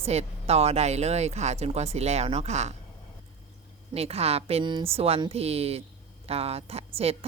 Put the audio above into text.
เช็ดต่อได้เลยค่ะ จนกว่าสิแล้วเนาะค่ะ นี่ค่ะ เป็นส่วนที่ เช็ด